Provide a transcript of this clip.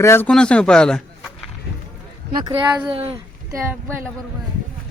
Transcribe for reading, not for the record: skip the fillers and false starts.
आज कोणा संग पळाला? नखरे आज त्या बैलाबरोबर.